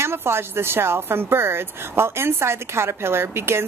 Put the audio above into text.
Camouflages the shell from birds while inside the caterpillar begins.